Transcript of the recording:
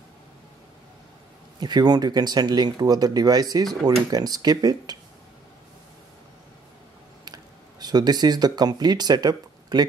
If you want, you can send link to other devices or you can skip it. So this is the complete setup. Click